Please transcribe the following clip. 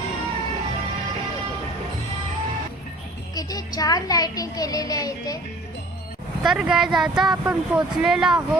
किती छान लाइटिंग केलेली आहे इथे. तर गायज, आता आपण पोचलेलो आहोत.